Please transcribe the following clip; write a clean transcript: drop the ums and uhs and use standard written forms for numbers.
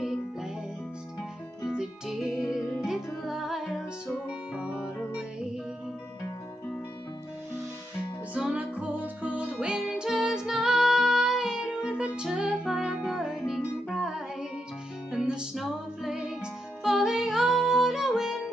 Blast through the dear little isle so far away. 'Twas on a cold, cold winter's night, with a turf fire burning bright, and the snowflakes falling on a